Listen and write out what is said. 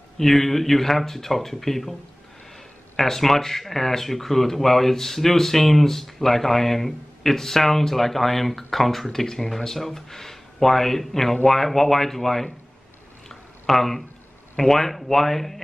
You have to talk to people as much as you could. Well, it still seems like I am, it sounds like I am contradicting myself. Why, you know, why do I, why